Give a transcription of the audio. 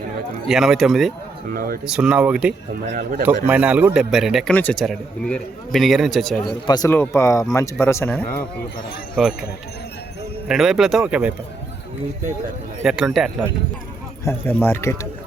89 01 94 94 72. ఎక్కడి నుంచి వచ్చారండి? బినిగిరి నుంచి వచ్చారు. పసులు మంచి భరోసానే? Okay right. రెండు వైపులతో ఒకే వైపు ఎట్లుంటే అట్లా. మార్కెట్.